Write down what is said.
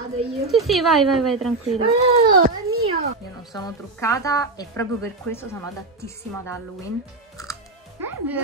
Vado io. Sì, vai, vai, vai, tranquillo. Oh, è mio. Io non sono truccata e proprio per questo sono adattissima ad Halloween. È vero.